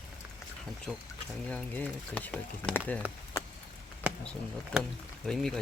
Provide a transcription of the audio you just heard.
한쪽 방향에 글씨가 이렇게 있는데 무슨 어떤 의미가.